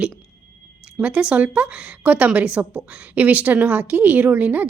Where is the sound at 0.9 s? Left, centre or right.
Centre.